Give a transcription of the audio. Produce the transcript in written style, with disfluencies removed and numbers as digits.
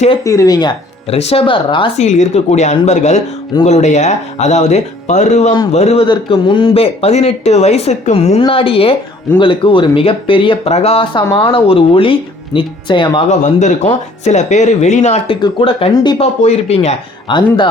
தீருவீங்க. ரிஷப ராசியில் இருக்கக்கூடிய அன்பர்கள் உங்களுடைய அதாவது பருவம் வருவதற்கு முன்பே 18 வயசுக்கு முன்னாடியே உங்களுக்கு ஒரு மிகப்பெரிய பிரகாசமான ஒரு ஒளி நிச்சயமாக வந்திருக்கும். சில பேர் வெளிநாட்டுக்கு கூட கண்டிப்பாக போயிருப்பீங்க. அந்த